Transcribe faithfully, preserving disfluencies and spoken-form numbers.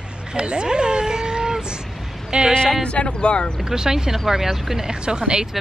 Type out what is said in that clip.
Hallo girls. De croissantjes zijn nog warm. De croissantjes zijn nog warm, ja. Dus we kunnen echt zo gaan eten. We